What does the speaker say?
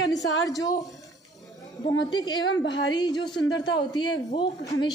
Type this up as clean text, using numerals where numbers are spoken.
अनुसार जो भौतिक एवं बाहरी जो सुंदरता होती है वो हमेशा।